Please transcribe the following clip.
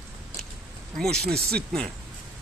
Мощные, сытные.